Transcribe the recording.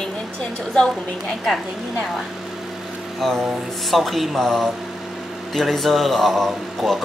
Lên trên chỗ râu của mình anh cảm thấy như nào ạ? Sau khi mà tia laser của.